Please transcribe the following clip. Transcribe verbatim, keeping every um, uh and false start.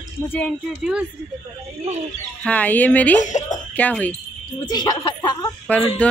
मुझे इंट्रोड्यूस भी तो कराइए। हाँ, ये मेरी क्या हुई, मुझे क्या पता। पर।